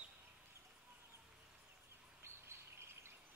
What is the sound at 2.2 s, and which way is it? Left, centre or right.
Bird, right.